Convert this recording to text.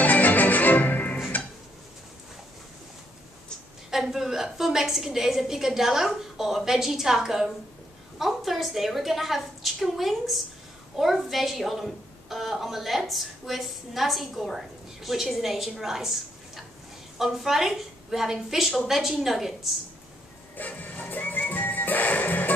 And for Mexican days, a picadillo or a veggie taco. On Thursday, we're gonna have chicken wings or veggie omelette with nasi goreng, which is an Asian rice. On Friday, we're having fish or veggie nuggets.